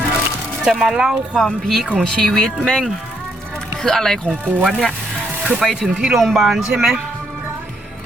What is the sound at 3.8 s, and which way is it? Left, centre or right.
Speech, centre.